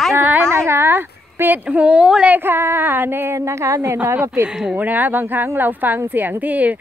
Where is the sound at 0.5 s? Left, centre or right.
Right.